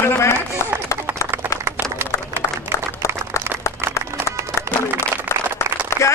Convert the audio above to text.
Match.